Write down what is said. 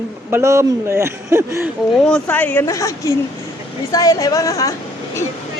เบอเริ่มเลยอะ โอ้ไส้ก็น่ากิน มีไส้อะไรบ้างอะคะ ไส้